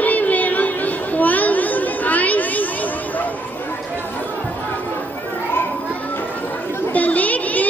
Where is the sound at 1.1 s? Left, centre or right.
Left.